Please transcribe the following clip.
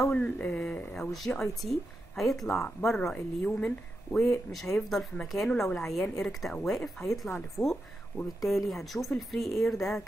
أو ال GIT هيطلع بره ال lumen ومش هيفضل في مكانه. لو العيان erect أو واقف هيطلع لفوق، وبالتالي هنشوف ال free air ده.